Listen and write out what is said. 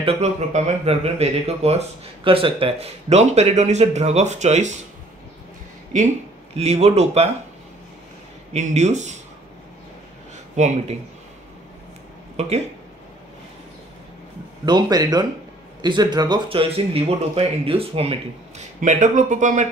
Metoclopramide blood brain barrier को cause कर सकता है। Domperidone is a drug of choice in levodopa induced vomiting. Okay, domperidone is a drug of choice in levodopa induced vomiting. Metoclopramide.